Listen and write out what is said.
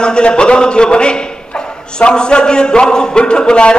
प्रधानमन्त्रीलाई बदल्नु थियो भने संसदीय दलको बैठक बोलाएर।